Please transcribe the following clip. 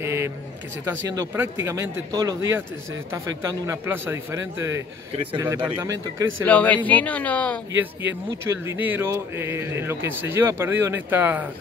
Que se está haciendo prácticamente todos los días, se está afectando una plaza diferente del departamento. Crece el vandalismo. Vecinos no. Y es mucho el dinero en lo que se lleva perdido en esta.